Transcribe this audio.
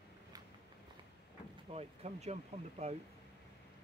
Right, come jump on the boat.